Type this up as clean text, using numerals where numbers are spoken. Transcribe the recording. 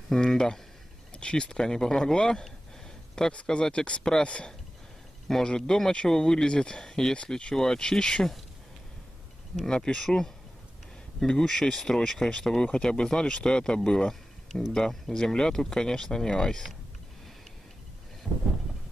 Да, чистка не помогла, так сказать, экспресс. Может, дома чего вылезет, если чего очищу, напишу бегущей строчкой, чтобы вы хотя бы знали, что это было. Да, земля тут, конечно, не айс.